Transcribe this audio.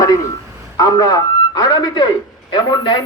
পারিনি। আমরা আগামীতে এমন ন্যায়।